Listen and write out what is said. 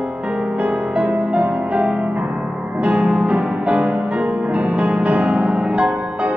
(no speech)